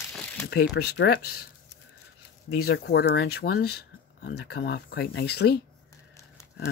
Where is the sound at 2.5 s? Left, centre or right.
Left.